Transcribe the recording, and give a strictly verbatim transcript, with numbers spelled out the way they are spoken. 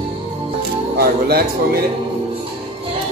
All right, relax for a minute.